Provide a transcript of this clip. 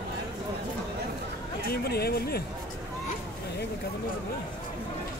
तिमी पनि यहीँ बस्ने? यहीँ काठमाडौँ बस्ने?